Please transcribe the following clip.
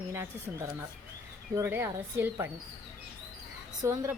மீனாட்சி சுந்தரனார். இவருடைய அரசியல் பணி. சுதந்திர